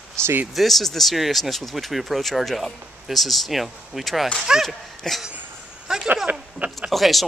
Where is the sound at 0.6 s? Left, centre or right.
Centre.